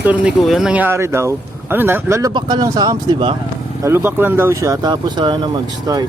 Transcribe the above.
Motor ni Kuya, nangyari daw, ano na, lalabak ka lang sa amps, di ba? Lalubak lang daw siya, tapos ano mag-start.